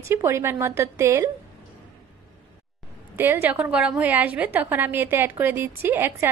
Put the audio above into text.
পরিমাণ মতো তেল। তেল যখন গরম হয়ে আসবে তখন আমি এতে অ্যাড করে দিচ্ছি 1 চা